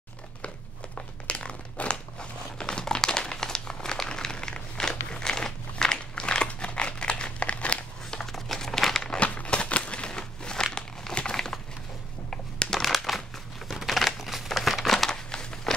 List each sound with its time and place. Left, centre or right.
0.9 s crumpling: left
8.3 s crumpling: centre
9.2 s crumpling: left; by 11.6 s centre
12.3 s a sound: centre
12.8 s crumpling: centre